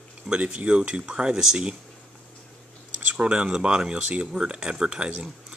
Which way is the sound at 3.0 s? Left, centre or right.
Right.